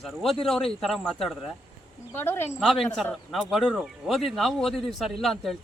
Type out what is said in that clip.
Sir, ಓದಿರೋರು ಈ ಥರ ಮಾತಾಡಿದ್ರೆ ಬಡವ್ರು ಹೆಂಗ್? ನಾವ್ ಹೆಂಗ್ ಸರ್? ನಾವು ಬಡವರು, ನಾವು ಓದಿದೀವಿ ಸರ್, ಇಲ್ಲ ಅಂತ ಹೇಳ್ತೀವಿ.